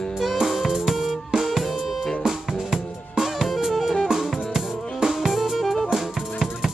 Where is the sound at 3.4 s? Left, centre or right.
Centre.